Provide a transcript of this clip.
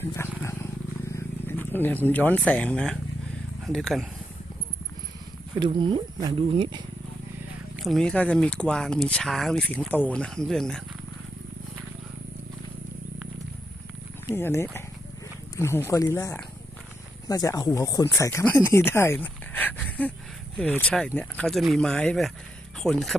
เนี่ยผมย้อนแสงนะ เดี๋ยวกัน ไปดูมุมนู้นนะดูงี้ ตรงนี้ก็จะมีกวางมีช้างมีสิงโตนะเพื่อนนะ นี่อันนี้ เป็นหัวกอริลลา น่าจะเอาหัวคนใส่เข้ามานี่ได้นะ เออใช่เนี่ยเขาจะมีไม้ไปคนเข้า